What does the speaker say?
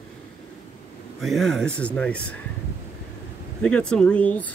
But yeah, this is nice. They got some rules.